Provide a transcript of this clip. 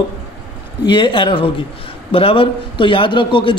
ये एरर होगी, बराबर। तो याद रखो कि।